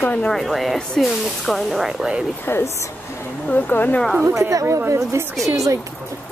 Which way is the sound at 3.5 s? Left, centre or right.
Left.